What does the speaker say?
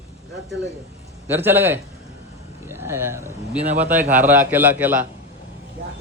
घर चले गए. घर चला गए? क्या यार, बिना बताए खा रहा अकेला अकेला.